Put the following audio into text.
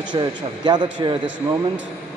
Church have gathered here this moment.